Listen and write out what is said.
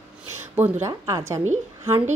বন্ধুরা, আজ আমি হান্ডি।